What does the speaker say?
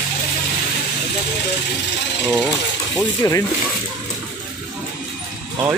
Oo, pwede rin. Oh.